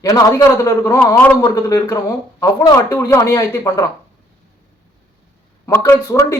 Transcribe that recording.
ஏன்னா அதிகாரத்தில் இருக்கிறோம், ஆளும் வர்க்கத்தில் இருக்கிறவன் அவ்வளோ அட்டுழியம் அநியாயத்தை பண்றான். மக்களை சுரண்டி.